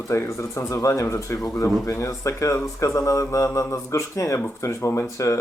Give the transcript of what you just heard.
Tutaj z recenzowaniem rzeczy i w ogóle mówienie jest taka skazana na zgorzknienie, bo w którymś momencie.